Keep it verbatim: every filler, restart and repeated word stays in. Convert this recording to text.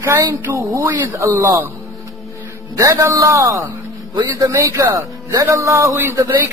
Kind to who is Allah. That Allah who is the maker, that Allah who is the breaker.